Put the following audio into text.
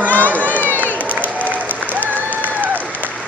Rally.